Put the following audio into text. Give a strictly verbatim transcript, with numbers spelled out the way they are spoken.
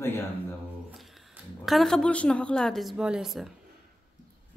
Kutmaganda u. Qanaqa bo'lishini xohlardingiz bolangizni?